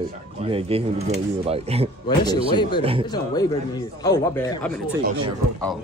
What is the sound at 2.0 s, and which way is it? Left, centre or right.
Speech, centre.